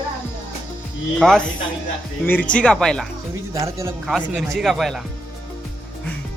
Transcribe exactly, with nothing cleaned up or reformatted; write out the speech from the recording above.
खास मिरची कापायला, खास मिरची कापायला.